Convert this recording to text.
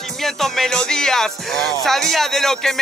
Melodías. Sabía de lo que me